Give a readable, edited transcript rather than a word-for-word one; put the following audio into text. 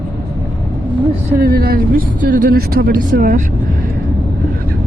Bir sürü viraj, bir sürü dönüş tabelası var.